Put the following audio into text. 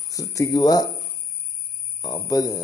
ശ്രദ്ധിക്കുക. അപ്പം.